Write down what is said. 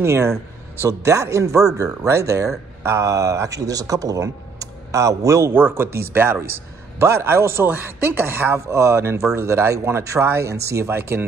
So that inverter right there, actually there's a couple of them, will work with these batteries. But I also think I have an inverter that I want to try and see if I can.